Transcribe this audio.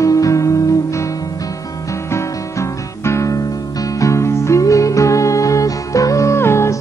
Si no estás.